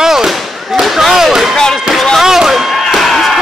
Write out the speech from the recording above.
He's crawling. The crowd is He's crawling.